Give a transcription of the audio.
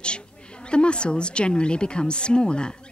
The muscles generally become smaller.